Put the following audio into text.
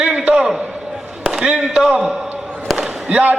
तीन टर्म या.